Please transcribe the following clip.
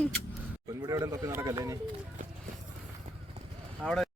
പൊന്മുടി എവിടെ തപ്പി നടക്കല്ലേ ഇനി അവിടെ.